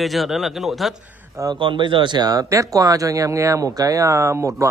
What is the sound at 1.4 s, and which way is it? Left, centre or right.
Speech, right.